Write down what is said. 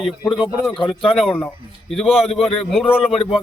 ఎప్పటికప్పుడు మేము కలుస్తానే ఉన్నాం. ఇదిగో అదిగో రేపు 3 రోజులు పడిపోతుంది.